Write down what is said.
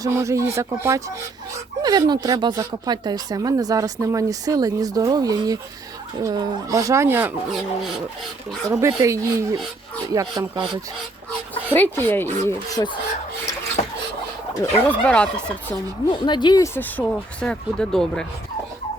Може, її закопати. Ну, навірно, треба закопати та й все. У мене зараз немає ні сили, ні здоров'я, ні бажання робити їй, як там кажуть, вскриття і щось розбиратися в цьому. Ну, надіюся, що все буде добре.